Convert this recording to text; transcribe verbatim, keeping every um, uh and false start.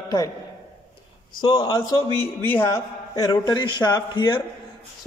Ductile. So also we, we have a rotary shaft here.